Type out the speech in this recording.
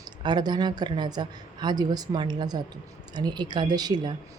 आराधना करण्याचा हा दिवस मानला जातो आणि एकादशीला.